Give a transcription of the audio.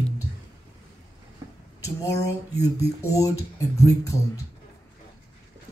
Tomorrow you'll be old and wrinkled.